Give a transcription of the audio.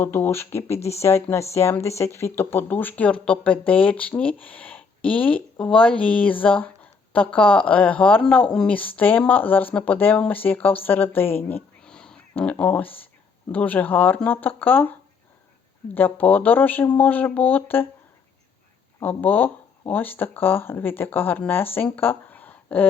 Подушки 50 на 70, фітоподушки ортопедичні і валіза. Така гарна, умістима. Зараз ми подивимося, яка всередині. Ось, дуже гарна така. Для подорожі може бути. Або ось така, дивіться, яка гарнесенька.